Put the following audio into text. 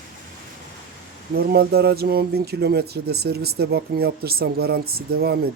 Normalde aracım 10.000 kilometrede serviste bakım yaptırsam garantisi devam ediyor.